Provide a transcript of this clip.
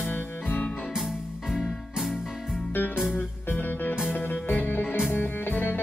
(no speech)